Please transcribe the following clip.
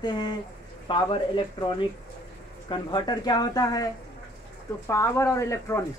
हैं power electronic converter क्या होता है। तो पावर और इलेक्ट्रॉनिक्स।